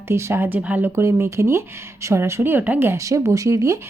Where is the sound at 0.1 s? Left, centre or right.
Right.